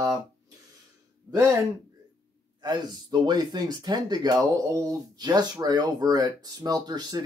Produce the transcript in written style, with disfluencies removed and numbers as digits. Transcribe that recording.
Then, as the way things tend to go, old Jessray over at Smelter City